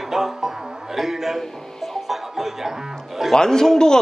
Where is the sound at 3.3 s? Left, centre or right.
Centre.